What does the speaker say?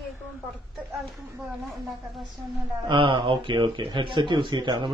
കേൾക്കുമ്പോൾ പുറത്ത് ആർക്കും ബഹളം ഉണ്ടാക്കാൻ പ്രശ്നമൊന്നും ഉണ്ടാവാതെ. ആ, okay, headset use ചെയ്തിട്ടാണ്.